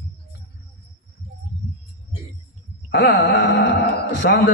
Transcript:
అలా.